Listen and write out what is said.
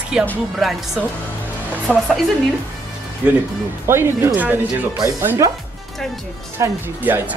Kiambu branch. So sawa sawa, hizi nini? Hiyo ni glue. Oh, hii ni glue. Kushikanisha hizo pipe. Oh, ndio? Tangi. Tangi. Yeah, it's